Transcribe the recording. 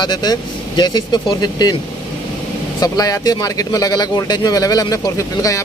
देते हैं। जैसे इस पर 415 सप्लाई आती है मार्केट में, अलग अलग वोल्टेज में अवेलेबल। हमने 415 का यहाँ।